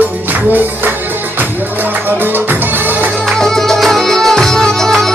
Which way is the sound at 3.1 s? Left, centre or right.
Centre.